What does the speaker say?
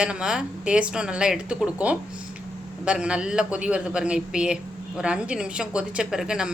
நம்ம டேஸ்ட்டும் நல்லா எடுத்து கொடுக்கும். பாருங்கள், நல்லா கொதி வருது பாருங்கள். இப்பயே ஒரு 5 நிமிஷம் கொதித்த பிறகு நம்ம.